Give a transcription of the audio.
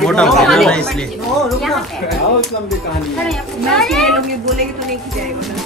मोटा हो गया ना इसलिए। बहुत लंबी कहानी है। मैं इसकी ले लूंगी, बोलेगी तो लेके जाएगा।